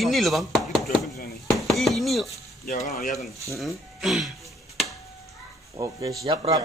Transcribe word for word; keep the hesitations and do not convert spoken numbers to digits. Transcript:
Ini loh, Bang. Ini. Ini. Ya kan lihat. Mm-mm. Oke, siap.